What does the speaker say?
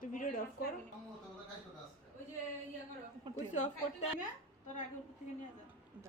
ভিডিওটা অফ কর। ওই যে ইয়া করো। কইছি অফ করতে। তোর আগে উপর থেকে নিয়ে যা।